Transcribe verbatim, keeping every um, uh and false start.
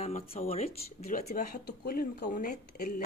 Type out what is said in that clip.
ما اتصورتش. دلوقتي بقى أحط كل المكونات.